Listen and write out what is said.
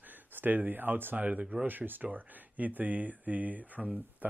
Stay to the outside of the grocery store. Eat the from